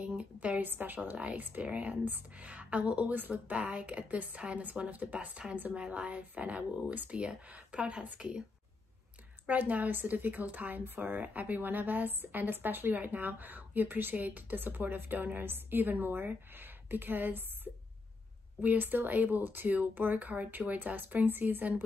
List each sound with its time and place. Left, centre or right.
0.2 s a woman's voice: right
0.6 s speech: right
1.1 s speech: right
9.5 s speech: right
18.6 s speech: right